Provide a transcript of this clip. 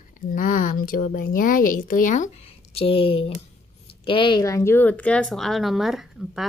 6. Jawabannya yaitu yang C. Oke, lanjut ke soal nomor 4.